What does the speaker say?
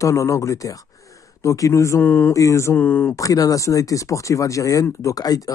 en Angleterre. Donc ils ont pris la nationalité sportive algérienne. Donc.